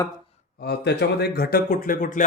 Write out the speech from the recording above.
त्याच्यामध्ये घटक कुठले कुठले?